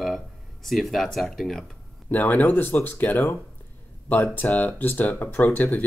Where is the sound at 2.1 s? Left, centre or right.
Left.